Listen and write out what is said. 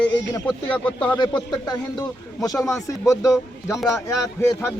এই দিনে প্রতিজ্ঞা করতে হবে প্রত্যেকটা হিন্দু, মুসলমান, শিখ, বৌদ্ধ, যে আমরা এক হয়ে থাকব।